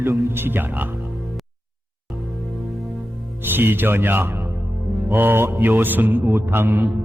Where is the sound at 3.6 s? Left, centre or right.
Right.